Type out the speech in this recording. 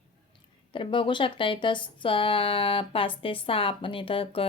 तर बघू शकता इथं 5 ते 6 आपण इथं.